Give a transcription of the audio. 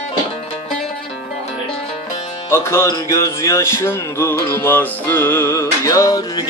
Akar gözyaşım durmazdı yar.